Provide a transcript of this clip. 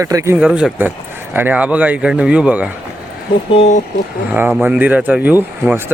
Trekking करू शकतात. आणि हा बघा, इकडनं व्ह्यू बघा, हा मंदिराचा व्ह्यू मस्त.